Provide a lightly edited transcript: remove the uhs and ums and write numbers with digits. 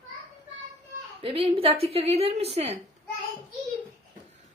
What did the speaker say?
Bebeğim, bir dakika gelir misin?